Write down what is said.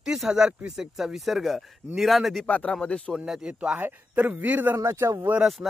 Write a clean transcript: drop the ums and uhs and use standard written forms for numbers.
30,000 क्युसेकचा विसर्ग नीरा नदी पात्रामध्ये सोडण्यात येतो आहे. तर वीर धरणाच्या वर असणार.